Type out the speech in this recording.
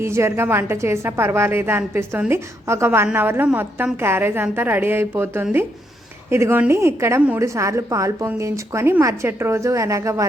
ఈజియర్గా వంట చేసినా పర్వాలేదా అనిపిస్తుంది. ఒక 1 అవర్లో మొత్తం క్యారేజ్ అంతా రెడీ అయిపోతుంది. ఇదిగోండి ఇక్కడ 3 సార్లు పాలు పొంగించుకొని మరుసటి రోజు ఎలాగ.